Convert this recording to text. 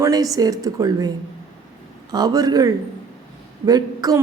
அவனை சேர்த்து கொள்வேன். அவர்கள் வெட்கம்.